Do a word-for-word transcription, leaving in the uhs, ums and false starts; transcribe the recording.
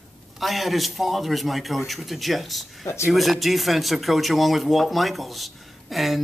I had his father as my coach with the Jets. He was a defensive coach along with Walt Michaels. And